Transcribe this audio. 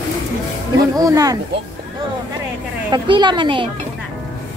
Inununan. Oo, kare, kare. Tagpila man eh.